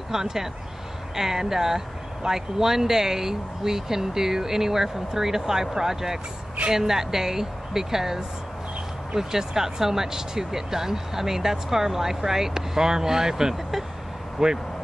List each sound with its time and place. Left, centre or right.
0.1 s speech: centre